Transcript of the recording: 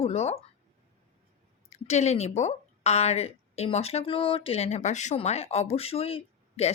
টেলে নিব। আর এই মশলাগুলো টেলে নেবার সময় অবশ্যই।